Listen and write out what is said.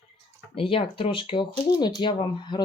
Як трошки охолонуть, я вам